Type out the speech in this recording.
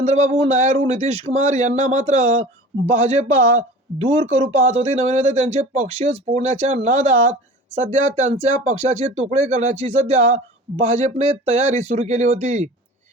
चंद्रबाबू नायडू, नितीश कुमार यांना मात्र भाजपा दूर करू पाहत होती. नवीन तर त्यांचे पक्षच फोडण्याच्या नादात सध्या त्यांच्या पक्षाचे तुकडे करण्याची सध्या भाजपने तयारी सुरू केली होती.